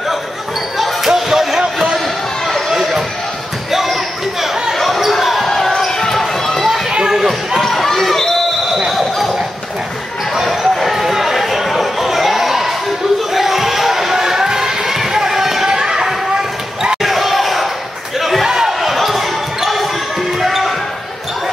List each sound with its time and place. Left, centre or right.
0.7 s basketball bounce: centre
2.7 s music: centre
3.7 s a sound: centre
4.7 s basketball bounce: centre
5.9 s basketball bounce: centre
7.1 s basketball bounce: centre
7.6 s basketball bounce: centre
10.3 s a sound: centre
17.0 s basketball bounce: centre
18.2 s a sound: centre
18.5 s a sound: centre
18.8 s basketball bounce: centre